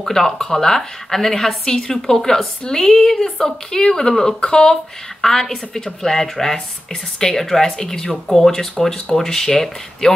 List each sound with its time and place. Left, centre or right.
0.0 s speech: centre